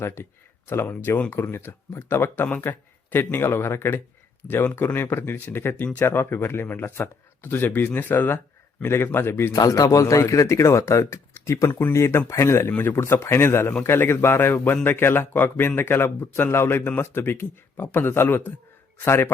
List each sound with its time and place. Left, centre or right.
0.0 s speech: left
9.5 s speech: left
12.7 s speech: left
13.0 s speech: left